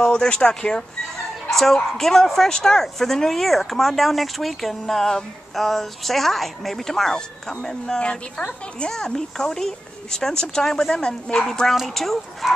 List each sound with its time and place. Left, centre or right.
0.0 s speech: centre
1.5 s bow-wow: centre
2.0 s speech: centre
8.9 s speech: centre